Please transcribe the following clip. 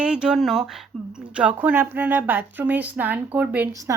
এই জন্য যখন আপনারা বাথরুমে স্নান করবেন,